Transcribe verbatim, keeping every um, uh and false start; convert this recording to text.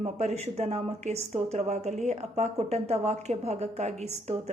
ನಿಮ್ಮ ಪರಿಶುದ್ಧ ನಾಮಕ್ಕೆ ಸ್ತೋತ್ರವಾಗಲಿ. ಅಪ್ಪ, ಕೊಟ್ಟಂಥ ವಾಕ್ಯ ಭಾಗಕ್ಕಾಗಿ ಸ್ತೋತ್ರ.